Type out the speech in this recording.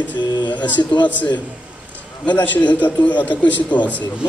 О ситуации. Мы начали говорить о такой ситуации. Мы